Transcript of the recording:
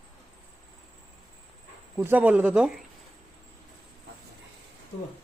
कुठचा बोलला होता तो?